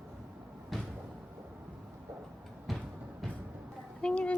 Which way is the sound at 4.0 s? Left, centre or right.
Centre.